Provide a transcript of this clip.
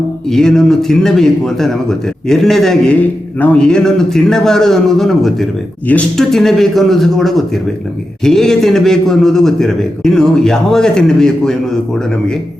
ಏನನ್ನು ತಿನ್ನಬೇಕು ಅಂತ ನಮಗೆ ಗೊತ್ತಿರ. ಎರಡನೇದಾಗಿ ನಾವು ಏನನ್ನು ತಿನ್ನಬಾರದು ಅನ್ನೋದು ನಮ್ಗೆ ಗೊತ್ತಿರಬೇಕು. ಎಷ್ಟು ತಿನ್ನಬೇಕು ಅನ್ನೋದು ಕೂಡ ಗೊತ್ತಿರಬೇಕು ನಮಗೆ. ಹೇಗೆ ತಿನ್ನಬೇಕು ಅನ್ನೋದು ಗೊತ್ತಿರಬೇಕು. ಇನ್ನು ಯಾವಾಗ ತಿನ್ನಬೇಕು ಎನ್ನುವುದು ಕೂಡ ನಮಗೆ.